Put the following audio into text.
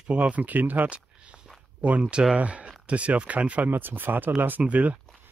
Auf ein Kind hat und das sie auf keinen Fall mal zum Vater lassen will.